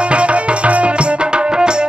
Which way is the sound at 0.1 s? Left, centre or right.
Right.